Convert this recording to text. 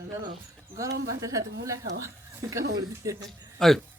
জানো, গরম ভাতের সাথে মূলা খাওয়া কামড় দিয়ে। এই।